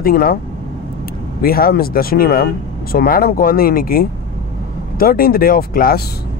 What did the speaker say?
பார்த்தீங்கன்னா we have Miss Dharshini ma'am. So மேடம்க்கு வந்து இன்னைக்கு 13th day of class.